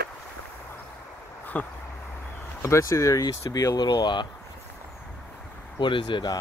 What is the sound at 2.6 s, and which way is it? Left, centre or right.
Speech, left.